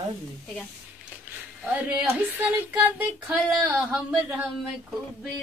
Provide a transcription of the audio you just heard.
ठीक है। अरे ऐसन का देखला हमरा में खूब।